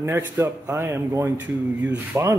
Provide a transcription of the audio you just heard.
Next up, I am going to use Bond.